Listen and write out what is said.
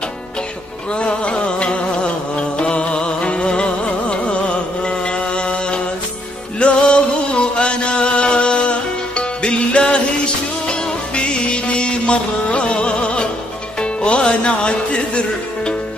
حراس. له أنا بالله شوفيني مرة وأنا أعتذر.